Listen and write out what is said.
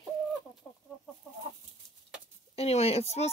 Anyway, it's supposed